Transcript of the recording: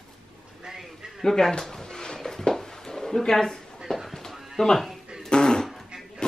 Lucas. Lucas. Thomas.